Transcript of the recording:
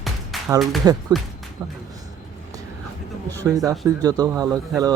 হারুন শহীদ আফ্রিদি যত ভালো খেলোয়াড়।